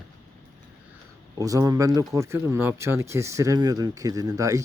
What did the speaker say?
O zaman ben de korkuyordum. Ne yapacağını kestiremiyordum kedinin. Daha ilk